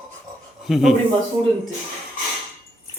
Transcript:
அப்படிம்பா சூடுன்ட்டு.